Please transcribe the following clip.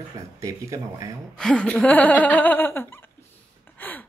Rất là tiệp với cái màu áo.